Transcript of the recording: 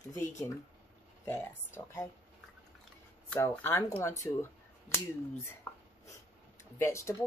Vegan fast, okay? So I'm going to use vegetable.